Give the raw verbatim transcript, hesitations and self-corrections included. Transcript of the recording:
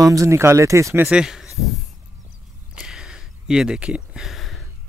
Worms निकाले थे इसमें से, ये देखिए।